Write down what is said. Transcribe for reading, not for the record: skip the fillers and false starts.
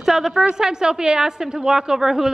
So the first time Sophie asked him to walk over a hula